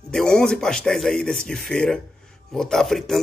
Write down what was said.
Deu 11 pastéis aí desse de feira. Vou estar fritando.